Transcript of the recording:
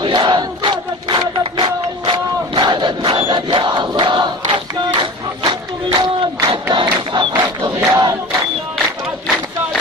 مدد مدد يا الله، مدد مدد يا الله، حتى نسحق الطغيان، حتى نسحق الطغيان.